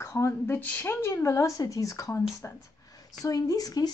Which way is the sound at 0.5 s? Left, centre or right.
Left.